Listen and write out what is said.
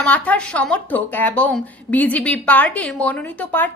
মাথার সমর্থক এবং বিজেপি পার্টির মনোনীত।